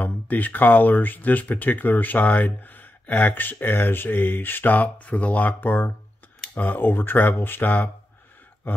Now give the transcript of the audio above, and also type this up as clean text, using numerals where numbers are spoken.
These collars, this particular side acts as a stop for the lock bar, overtravel stop.